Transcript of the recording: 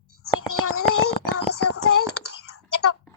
Ito.